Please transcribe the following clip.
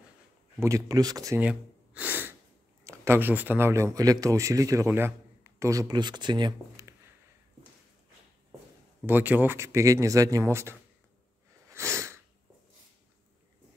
Будет плюс к цене. Также устанавливаем электроусилитель руля, тоже плюс к цене. Блокировки передний, задний мост.